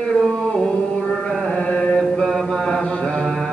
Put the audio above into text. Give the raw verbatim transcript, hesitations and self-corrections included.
Right by my side.